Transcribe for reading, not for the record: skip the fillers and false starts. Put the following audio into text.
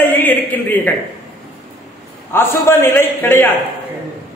நிலையில் இருக்கின்றீர்கள், அசுப நிலை கிடையாது.